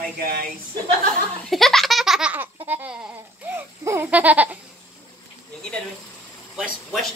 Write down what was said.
Hi guys. Yung ina, wash, wash.